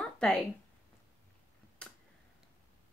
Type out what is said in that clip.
They?